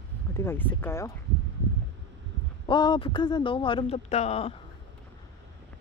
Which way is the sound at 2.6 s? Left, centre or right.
Centre.